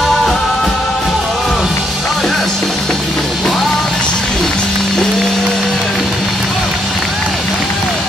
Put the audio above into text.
Oh yes, in your wildest dreams, yeah.